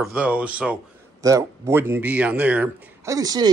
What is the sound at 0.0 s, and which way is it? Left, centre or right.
Speech, centre.